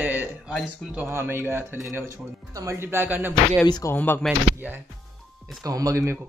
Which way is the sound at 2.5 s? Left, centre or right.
Right.